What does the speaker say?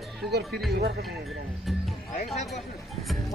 Sugar free.